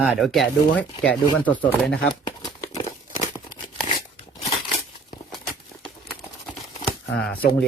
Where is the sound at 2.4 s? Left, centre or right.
Centre.